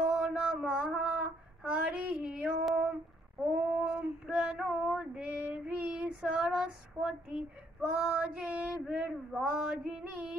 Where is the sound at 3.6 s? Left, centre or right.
Centre.